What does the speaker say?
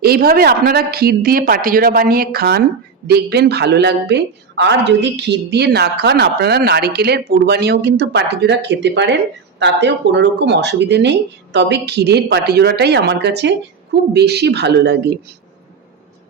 এইভাবে আপনারা ক্ষীর দিয়ে পাটিজোড়া বানিয়ে খান, দেখবেন ভালো লাগবে। আর যদি ক্ষীর দিয়ে না খান, আপনারা নারিকেলের পুর বানিয়েও কিন্তু পাটিজোড়া খেতে পারেন, তাতেও কোনো রকম অসুবিধে নেই। তবে ক্ষীরের পাটিজোড়াটাই আমার কাছে খুব বেশি ভালো লাগে।